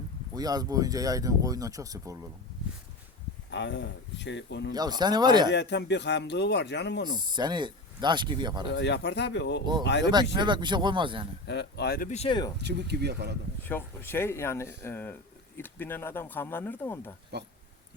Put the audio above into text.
O yaz boyunca yaydığın koyundan çok sporlu olur. Ha, şey onun Ya seni var ya- ayrıyeten bir hamlığı var canım onun. Seni taş gibi yapar. Yapar tabii o ayrı O göbek bir şey. möbek bir şey koymaz yani. Ayrı bir şey o. Çubuk gibi yapar adam. Çok şey yani ilk binen adam hamlanırdı onda. Bak.